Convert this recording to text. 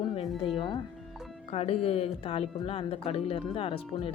வெந்தயம், கடுகு தாளிப்போம்ல அந்த கடுகுலேருந்து அரை ஸ்பூன்.